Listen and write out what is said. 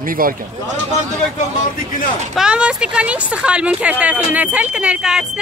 Մի վայրկյան։ Պարոն ոստիկան, ինչ սխալմունք է տեղի ունեցել, կներկայացնեք։